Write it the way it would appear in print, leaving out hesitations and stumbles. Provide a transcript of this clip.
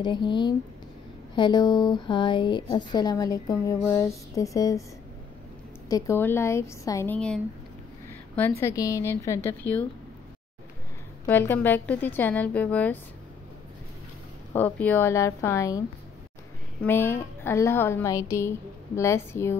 Rahim. Hello, hi, Assalamu alaikum viewers. This is Decor Life signing in once again in front of you. Welcome back to the channel viewers. Hope you all are fine. May Allah Almighty bless you.